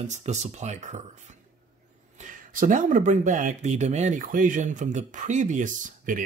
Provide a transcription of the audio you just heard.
The supply curve. So now I'm going to bring back the demand equation from the previous video.